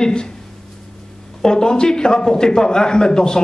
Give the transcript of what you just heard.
Authentique rapporté par Ahmed dans son